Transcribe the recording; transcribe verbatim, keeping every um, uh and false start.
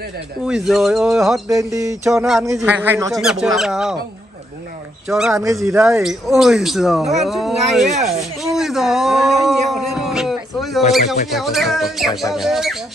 Ui rồi ôi, hót lên đi, cho nó ăn cái gì? Hay, hay nó chính là bông lau. Nào. Cho nó ăn cái gì đây? Ôi giời. Nó ăn suốt ngày á. Ui giời. Ôi giời, nhõng nhẽo thế, nhõng nhẽo thế.